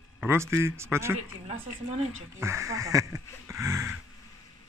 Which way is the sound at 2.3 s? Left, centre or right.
Centre.